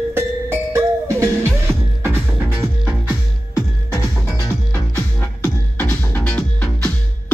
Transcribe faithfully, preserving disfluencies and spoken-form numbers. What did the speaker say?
(no speech)